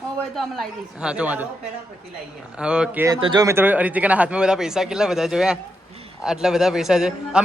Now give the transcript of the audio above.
હોય તો અમે લાવી દઈશું. હા, તો વાંધો. ઓકે, તો જો મિત્રો, રીતિકાના હાથમાં બધા પૈસા કેટલા બધા જોયા, આટલા બધા પૈસા છે.